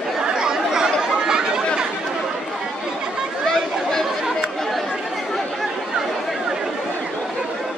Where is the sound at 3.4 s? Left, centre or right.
Centre.